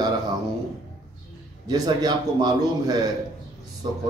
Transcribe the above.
आ रहा हूँ। जैसा कि आपको मालूम है,